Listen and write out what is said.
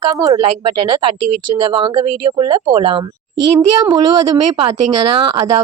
ஒரு லைக் பட்டனை தட்டி விட்டுருங்க. வாங்க வீடியோக்குள்ளே போகலாம். இந்தியா முழுவதுமே பார்த்தீங்கன்னா, அதாவது.